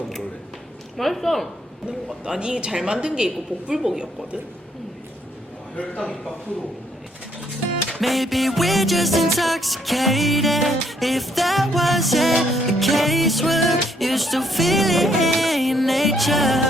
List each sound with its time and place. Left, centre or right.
0.9 s music: centre
2.2 s a woman's voice: right
8.0 s music: centre